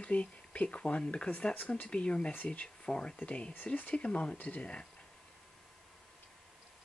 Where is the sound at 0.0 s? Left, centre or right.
Left.